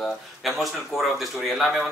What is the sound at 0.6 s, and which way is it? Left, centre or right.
Speech, centre.